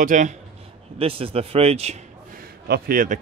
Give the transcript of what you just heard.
This is the fridge. Up here the